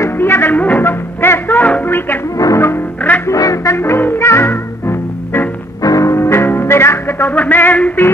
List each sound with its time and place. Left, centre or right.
0.0 s music: left
1.6 s a sound: left
2.3 s music: left
3.7 s music: left
5.8 s music: left
6.1 s music: left
7.3 s a sound: left